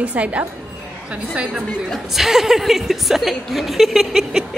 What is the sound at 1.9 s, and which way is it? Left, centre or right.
A woman's voice, centre.